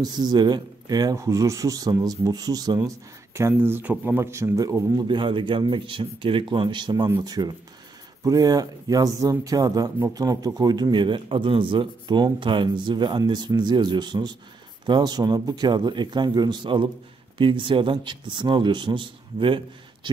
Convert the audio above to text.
Sizlere eğer huzursuzsanız, mutsuzsanız kendinizi toplamak için ve olumlu bir hale gelmek için gerekli olan işlemi anlatıyorum. Buraya yazdığım kağıda nokta nokta koyduğum yere adınızı, doğum tarihinizi ve anne isminizi yazıyorsunuz. Daha sonra bu kağıdı ekran görüntüsü alıp bilgisayardan çıktısını alıyorsunuz ve